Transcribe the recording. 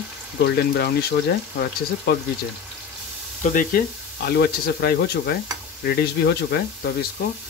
Golden brownish हो जाए और अच्छे से पक भी जाए। तो देखिए आलू अच्छे से फ्राई हो चुका है, रेडिश भी हो चुका है। तो अब इसको